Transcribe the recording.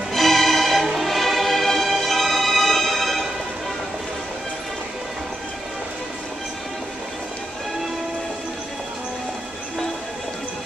(no speech)